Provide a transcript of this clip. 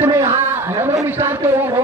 में यहाँ हेमरम स्टार के।